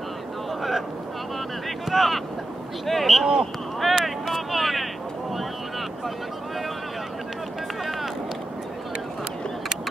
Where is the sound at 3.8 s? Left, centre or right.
Centre.